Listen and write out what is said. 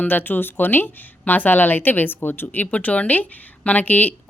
ఉందా చూసుకొని మసాలాలు అయితే వేసుకోవచ్చు. ఇప్పుడు చూడండి, మనకి.